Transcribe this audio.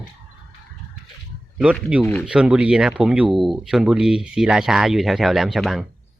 รถอยู่ชลบุรีนะ ผมอยู่ชลบุรีศรีราชาอยู่แถวแถวแหลมฉบัง